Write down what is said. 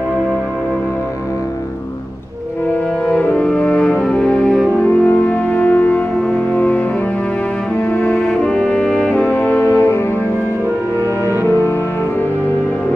(no speech)